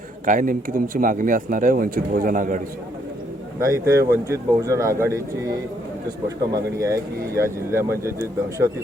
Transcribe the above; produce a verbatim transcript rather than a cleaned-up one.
काय नेमकी तुमची मागणी असणार आहे वंचित बहुजन आघाडीची? नाही, इथे वंचित बहुजन आघाडीची इथे स्पष्ट मागणी आहे की या जिल्ह्यामध्ये जे दहशती.